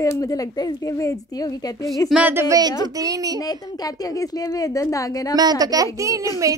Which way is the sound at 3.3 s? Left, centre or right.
Left.